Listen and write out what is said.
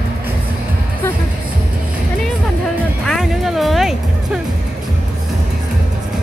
อันนี้บันเทิงกันตายนึกกันเลย